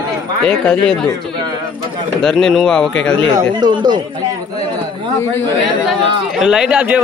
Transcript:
ఏ కదిలియద్దు ధరణి, నువ్వా? ఓకే కదిలి. ఉండు ఉండు. లైట్ ఆఫ్ చేయ.